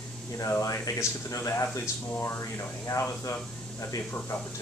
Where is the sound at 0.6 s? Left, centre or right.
Left.